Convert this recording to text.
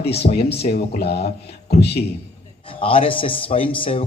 స్వయం సేవకుల కృషి. ఆర్ఎస్ఎస్ స్వయం సేవకుల.